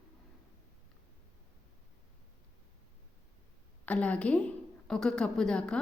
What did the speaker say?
అలాగే ఒక కప్పు దాకా.